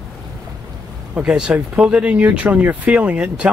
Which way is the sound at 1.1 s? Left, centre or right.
Centre.